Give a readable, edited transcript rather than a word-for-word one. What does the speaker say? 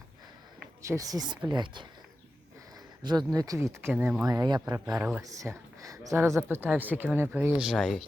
Чи всі сплять? Жодної квітки немає, а я приперлася. Зараз запитаю, скільки вони приїжджають.